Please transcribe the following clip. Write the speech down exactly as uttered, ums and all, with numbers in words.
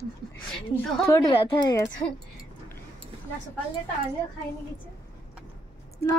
ঠোঁট ব্যথা হয়ে গেছে। না, সকালে তো আমিও খাইনি কিছু। না।